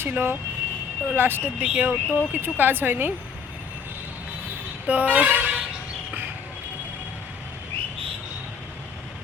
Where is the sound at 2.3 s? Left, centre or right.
Right.